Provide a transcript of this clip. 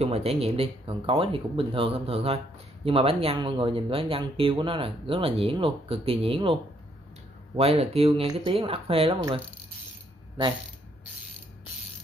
Chung là trải nghiệm đi. Còn cối thì cũng bình thường, thông thường thôi. Nhưng mà bánh răng mọi người nhìn bánh răng kêu của nó là rất là nhuyễn luôn, cực kỳ nhuyễn luôn. Quay là kêu nghe cái tiếng là ắt phê lắm mọi người. Đây.